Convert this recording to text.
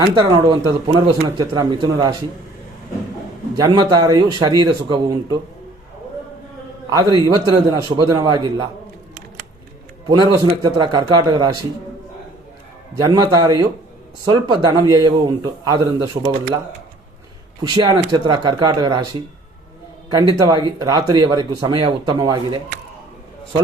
ನಂತರ ನೋಡುವಂಥದ್ದು ಪುನರ್ವಸು ನಕ್ಷತ್ರ, ಮಿಥುನ ರಾಶಿ. ಜನ್ಮತಾರೆಯು ಶರೀರ ಸುಖವೂ ಉಂಟು. ಆದರೆ ಇವತ್ತಿನ ದಿನ ಶುಭ ದಿನವಾಗಿಲ್ಲ. ಪುನರ್ವಸು ನಕ್ಷತ್ರ, ಕರ್ಕಾಟಕ ರಾಶಿ. ಜನ್ಮತಾರೆಯು ಸ್ವಲ್ಪ ಧನವ್ಯಯವೂ ಉಂಟು, ಆದ್ದರಿಂದ ಶುಭವಲ್ಲ. ಪುಷ್ಯ ನಕ್ಷತ್ರ, ಕರ್ಕಾಟಕ ರಾಶಿ. ಖಂಡಿತವಾಗಿ ರಾತ್ರಿಯವರೆಗೂ ಸಮಯ ಉತ್ತಮವಾಗಿದೆ.